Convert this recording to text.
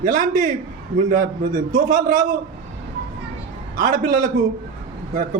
ఎలాంటి తోఫాలు రావు. ఆడపిల్లలకు.